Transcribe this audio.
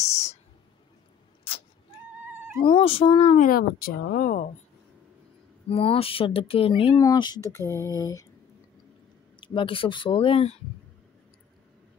ओ सोना मेरा बच्चा, माँ सदके नहीं माँ सदके। बाकी सब सो गए हैं।